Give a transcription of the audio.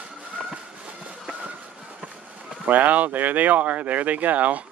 Well, there they are. There they go.